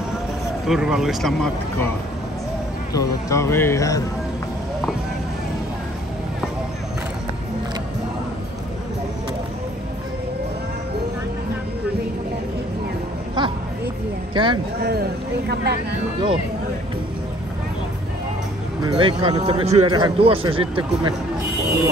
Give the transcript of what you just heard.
Turvallista matkaa. Toivottavasti VR. Häh? Can? We come back. Joo. Me veikkaan, että me syödään tuossa sitten, kun me.